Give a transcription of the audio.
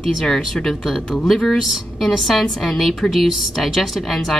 These are sort of the livers in a sense, and they produce digestive enzymes.